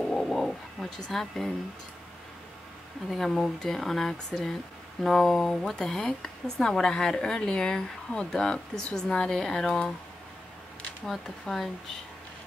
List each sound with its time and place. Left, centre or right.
0.0 s bird: centre
0.3 s a sound: centre
3.2 s speech: centre
11.4 s speech: centre